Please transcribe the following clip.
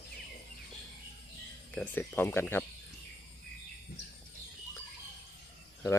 ก็เสร็จพร้อมกันครับ